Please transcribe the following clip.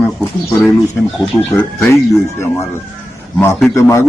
ખોટું કરેલું છે ને ખોટું થઈ ગયું છે, અમારે માફી તો માગું.